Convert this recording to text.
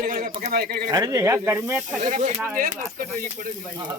अरे ह्या गरम्यात.